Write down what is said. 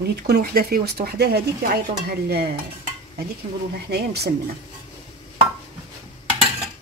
ملي تكون وحده في وسط وحده، هذيك يعيطوا لها، هذيك نقولوا لها حنايا مسمنه.